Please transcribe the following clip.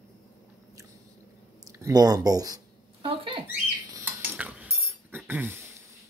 More on both. Okay.